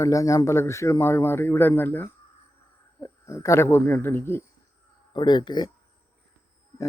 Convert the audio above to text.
അല്ല, ഞാൻ പല കൃഷികളും മാറി മാറി ഇവിടെ നിന്നല്ല, കരഭൂമിയുണ്ട് എനിക്ക്, അവിടെയൊക്കെ. ഞാൻ.